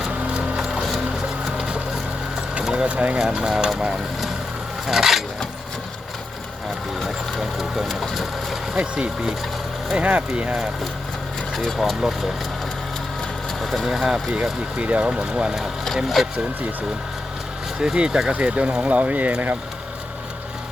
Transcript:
อันนี้ก็ใช้งานมาประมาณ 5 ปีนะครับ5 ปีนะเครื่องถูเครื่องนี้ ให้4 ปีให้5 ปี5 ปี ซื้อพร้อมรถเลยนะครับ รถคันนี้ 5 ปีครับอีกปีเดียวก็หมดงวดนะครับ M7040 ซื้อที่จากเกษตรยนต์ของเรานี่เองนะครับ